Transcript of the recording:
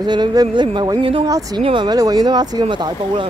你唔係永遠都呃錢嘅嘛？係咪？你永遠都呃錢咁咪大煲啦。